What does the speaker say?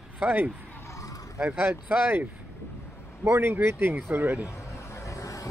Five. I've had five morning greetings already.